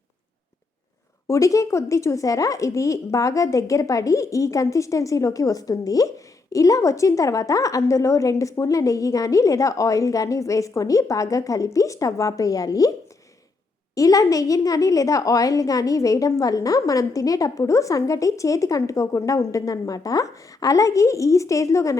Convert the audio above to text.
ఉడికే కొద్దీ చూసారా, ఇది బాగా దగ్గర పడి ఈ కన్సిస్టెన్సీలోకి వస్తుంది. ఇలా వచ్చిన తర్వాత అందులో 2 స్పూన్ల నెయ్యి కానీ లేదా ఆయిల్ కానీ వేసుకొని బాగా కలిపి స్టవ్ ఆపేయాలి. ఇలా నెయ్యిని కానీ లేదా ఆయిల్ కానీ వేయడం వలన మనం తినేటప్పుడు సంగటి చేతికి అంటుకోకుండా ఉంటుందన్నమాట. అలాగే ఈ స్టేజ్లో కనుక